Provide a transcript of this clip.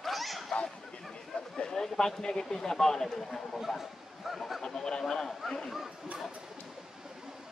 បានគេល្ងាចឡើងចេញ គេបានគ្នាគេពីរនាក់បងនេះហាងបងបានមកគាត់មកដែរបាន។